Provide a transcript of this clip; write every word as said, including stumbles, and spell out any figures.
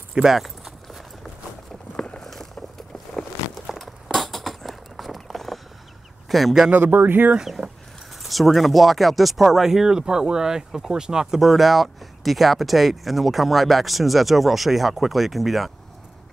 Get back. Okay, we've got another bird here. So we're gonna block out this part right here, the part where I, of course, knock the bird out, decapitate, and then we'll come right back as soon as that's over. I'll show you how quickly it can be done.